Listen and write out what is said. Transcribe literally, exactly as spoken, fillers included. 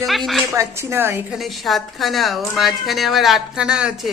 নিয়ে পাচ্ছি না, এখানে সাতখানা, ও মাঝখানে আবার আটখানা আছে।